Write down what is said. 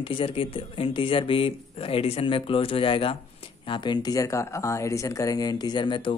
Integer भी addition में close हो जाएगा। यहाँ पे इंटीजर का एडिशन करेंगे इंटीजर में तो।